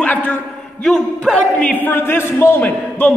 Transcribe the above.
After you begged me for this moment, the